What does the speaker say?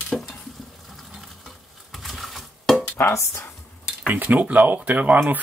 Passt. Den Knoblauch, der war nur